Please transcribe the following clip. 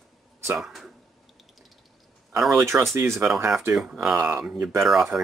So I don't really trust these if I don't have to. You're better off having